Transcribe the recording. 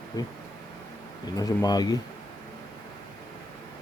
Uy, yun na si Maggie.